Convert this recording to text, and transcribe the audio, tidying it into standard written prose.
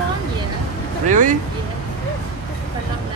Yeah. Really? Yeah. But not.